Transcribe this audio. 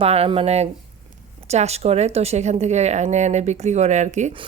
মানে চাষ করে, তো সেখান থেকে এনে এনে বিক্রি করে আর কি।